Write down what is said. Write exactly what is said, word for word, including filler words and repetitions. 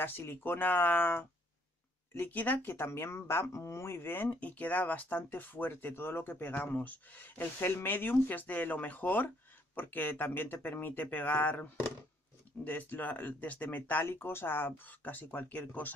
La silicona líquida, que también va muy bien y queda bastante fuerte todo lo que pegamos. El gel medium, que es de lo mejor, porque también te permite pegar desde metálicos a casi cualquier cosa.